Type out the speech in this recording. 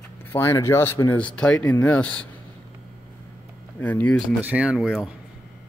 The fine adjustment is tightening this and using this hand wheel.